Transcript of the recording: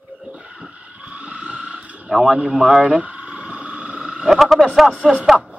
É um animal, né? É pra começar a sexta.